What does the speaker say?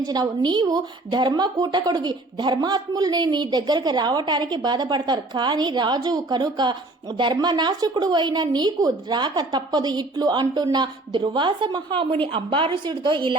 నీవు ధర్మకూటకుడివి, ధర్మాత్ముల్ని నీ దగ్గరకు రావటానికి బాధపడతారు. కానీ రాజువు కనుక ధర్మనాశకుడు అయిన నీకు రాక తప్పదు. ఇట్లు అంటున్న దుర్వాస మహాముని అంబరీషుడితో ఇలా.